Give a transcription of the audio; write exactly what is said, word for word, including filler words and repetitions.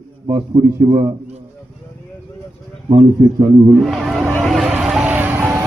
বাস পরিষেবা মানুষের চালু হলো।